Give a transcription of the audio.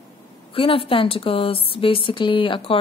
Queen of Pentacles, basically a card.